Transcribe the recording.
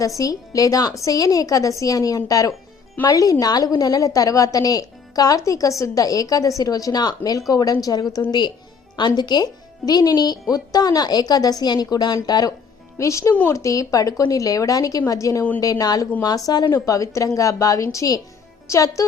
లేదా శయన ఏకాదశి అని అంటారు. మళ్ళీ 4 నెలల తర్వాతనే కార్తీక శుద్ధ ఏకాదశి రోజున మేల్కోవడం జరుగుతుంది. అందుకే దీనిని ఉత్థాన ఏకాదశి అని కూడా అంటారు. విష్ణుమూర్తి పడుకొని లేవడానికి మధ్యన ఉండే 4 మాసాలను పవిత్రంగా భావించి